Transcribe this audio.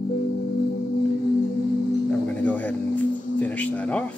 Now we're going to go ahead and finish that off.